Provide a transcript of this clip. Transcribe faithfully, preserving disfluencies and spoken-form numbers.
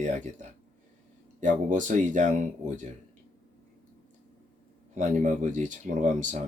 약이다. 야고보서 이 장 오 절. 하나님 아버지, 참으로 감사합니다.